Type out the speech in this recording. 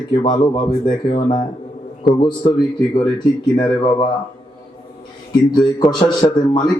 ভালোভাবে দেখেও না, গোস্ত বিক্রি করে ঠিক কিনা রে বাবা, কিন্তু এই কষার সাথে মালিক।